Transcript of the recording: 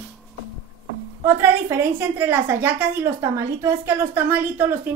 Otra diferencia entre las hallacas y los tamalitos es que los tamalitos los tienen